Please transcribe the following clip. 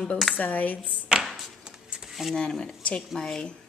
Both sides. And then I'm going to take my